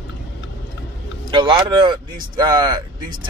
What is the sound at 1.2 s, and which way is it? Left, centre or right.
Speech, centre.